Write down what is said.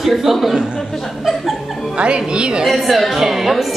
Your phone. I didn't either. It's okay. I was